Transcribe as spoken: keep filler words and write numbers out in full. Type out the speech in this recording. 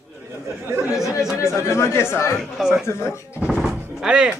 Ça te manquait ça, hein? Ça te manque. Allez.